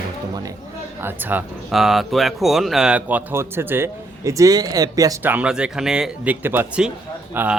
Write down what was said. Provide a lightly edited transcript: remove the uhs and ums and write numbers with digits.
বর্তমানে। আচ্ছা, তো এখন কথা হচ্ছে যে এই যে পেঁয়াজটা আমরা যে এখানে দেখতে পাচ্ছি,